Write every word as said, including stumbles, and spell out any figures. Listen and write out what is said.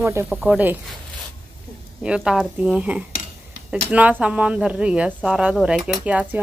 मोटे पकौड़े ये उतार दिए हैं। इतना सामान धर रही है, सारा धो रहा है, क्योंकि आज।